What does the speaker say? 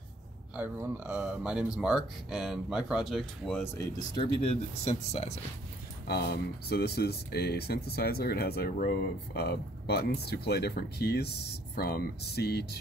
Hi everyone, my name is Mark, and my project was a distributed synthesizer. So this is a synthesizer. It has a row of buttons to play different keys from C